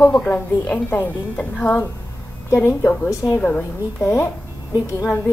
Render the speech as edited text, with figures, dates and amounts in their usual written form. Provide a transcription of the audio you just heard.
Khu vực làm việc an toàn và yên tĩnh hơn, cho đến chỗ gửi xe và bảo hiểm y tế. Điều kiện làm việc.